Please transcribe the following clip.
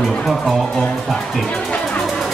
หลวงพ่อโตองค์ศักดิ์สิทธิ์